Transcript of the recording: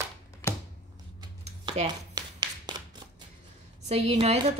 Death. So you know that